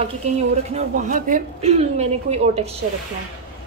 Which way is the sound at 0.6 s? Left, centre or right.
Right.